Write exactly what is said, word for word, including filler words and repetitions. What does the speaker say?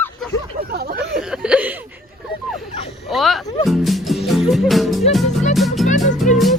О!